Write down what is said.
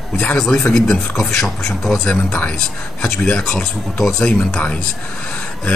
ودي حاجة ظريفة جدا في ال coffee shop عشان تقعد زي ما انت عايز، محدش بيضايقك خالص، ممكن تقعد زي ما انت عايز.